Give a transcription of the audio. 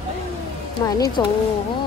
Mah ni zong.